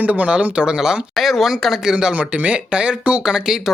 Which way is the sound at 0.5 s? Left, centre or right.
Right.